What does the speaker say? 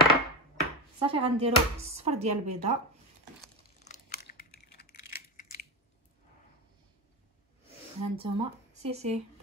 صافي غنديروا الصفر ديال البيضة. ها نتوما سيسي.